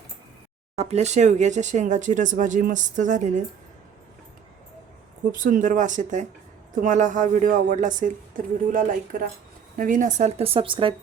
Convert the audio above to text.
आपल्या शेवग्याच्या शेंगाची रसभाजी मस्त झालेली आहे. खूप सुंदर वास येत आहे. तुम्हाला हा व्हिडिओ आवडला असेल तर व्हिडिओला लाईक करा. नवीन असाल तर सबस्क्राईब.